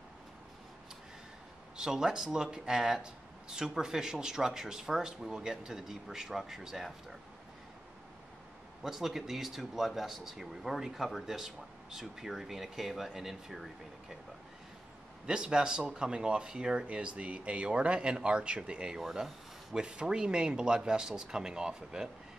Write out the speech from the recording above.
So let's look at superficial structures first. We will get into the deeper structures after. Let's look at these two blood vessels here. We've already covered this one, superior vena cava and inferior vena cava. This vessel coming off here is the aorta and arch of the aorta, with three main blood vessels coming off of it.